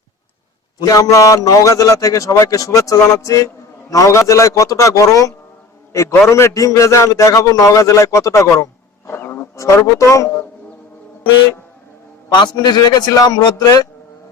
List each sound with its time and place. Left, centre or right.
0.9 s a man's voice: left
9.0 s wild animals: left
9.6 s a man's voice: left
12.3 s a man's voice: left